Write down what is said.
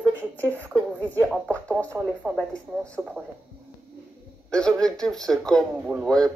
Objectifs que vous visiez en portant sur les fonts baptismaux ce projet? Les objectifs, c'est comme vous le voyez.